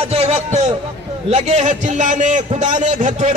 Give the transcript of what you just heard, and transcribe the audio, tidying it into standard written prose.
जो वक्त लगे हैं चिल्लाने, खुदा ने घर छोड़ा।